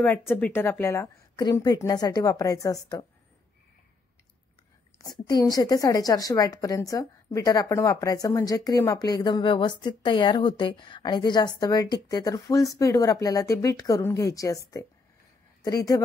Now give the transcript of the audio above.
वॅटचं beater आपल्याला cream फेटण्यासाठी वापरायचं असतं. 300 ते 450 वॅटपर्यंतचं बीटर आपण वापरायचं, म्हणजे क्रीम आपली एकदम व्यवस्थित तयार होते आणि ते जास्त वेळ टिकते. तर फुल स्पीडवर आपल्याला ते बीट करून घ्यायची असते. तर इथे.